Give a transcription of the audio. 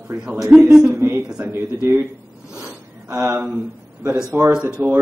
Pretty hilarious to me because I knew the dude. But as far as the tour,